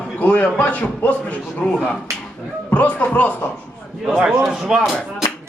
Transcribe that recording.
Коли я бачу посмішку друга. Просто-просто. Давай, щось жваве.